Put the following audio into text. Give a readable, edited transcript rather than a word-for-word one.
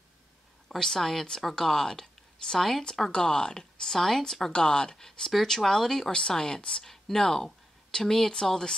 Or science or God. Science or God. Science or God. Spirituality or science. No, to me it's all the